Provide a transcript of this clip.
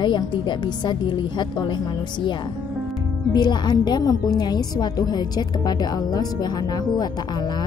yang tidak bisa dilihat oleh manusia. Bila Anda mempunyai suatu hajat kepada Allah Subhanahu wa Ta'ala,